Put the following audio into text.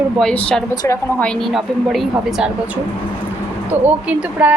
বয়স, 4 বছর এখনও হয়নি, নভেম্বরেই হবে 4 বছর। তো ও কিন্তু প্রায়।